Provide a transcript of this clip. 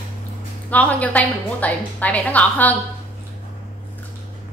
Ngon hơn dâu tây mình mua tiệm, tại vì nó ngọt hơn.